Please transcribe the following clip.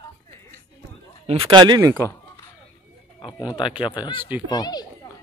Vamos ficar ali, Lincoln. Ó como tá aqui, ó, fazendo os pipão.